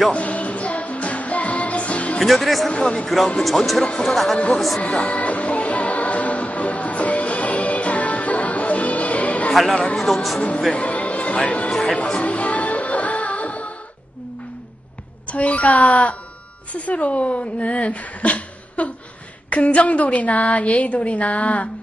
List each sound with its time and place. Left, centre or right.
0.1 s music: left
2.2 s speech: centre
2.7 s a man's voice: left
3.3 s speech: centre
4.8 s music: left
9.7 s a man's voice: left
9.9 s speech: centre
10.7 s speech: left
12.2 s music: left
15.2 s a woman's voice: left